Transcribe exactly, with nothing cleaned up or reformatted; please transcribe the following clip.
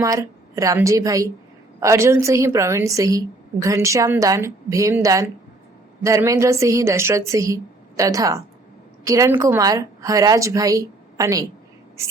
કુમાર રામજીભાઈ, અર્જુનસિંહ પ્રવીણસિંહ, ઘનશ્યામદાન ભીમદાન, ધર્મેન્દ્રસિંહ દશરથસિંહ તથા કિરણકુમાર હરાજભાઈ અને.